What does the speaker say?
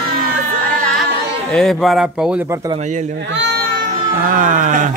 Es para Paul de parte de la Nayeli. ¿Dónde está? Ah.